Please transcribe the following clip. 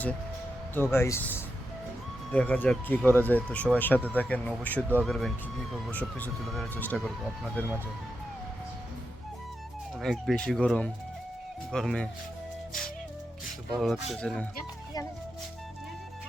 তো গাইস, দেখা যাক কি করা যায়। তো সবাই সাথে থাকেন, অবশ্যই দোয়া করবেন। কি কি করবো সব কিছু তুলে ধরার চেষ্টা করবো আপনাদের মাঝে। অনেক বেশি গরম, গরমে কিছু ভালো লাগতেছে না।